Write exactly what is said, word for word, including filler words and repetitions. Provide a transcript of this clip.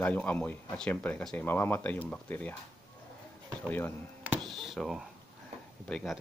Yung amoy. At syempre kasi mamamatay yung bakterya. So yun. So ibalik natin.